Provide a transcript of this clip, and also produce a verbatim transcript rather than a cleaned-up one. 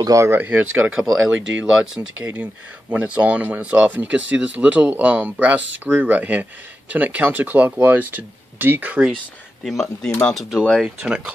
Guy right here, it's got a couple L E D lights indicating when it's on and when it's off, and you can see this little um, brass screw right here. Turn it counterclockwise to decrease the, the amount of delay, turn it